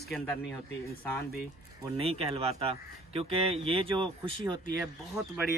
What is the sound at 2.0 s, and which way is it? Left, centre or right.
Speech, right.